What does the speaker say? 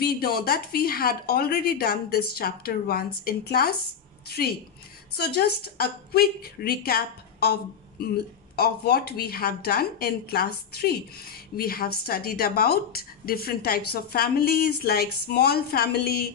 We know that we had already done this chapter once in class 3. So just a quick recap of what we have done in class 3. We have studied about different types of families like small family,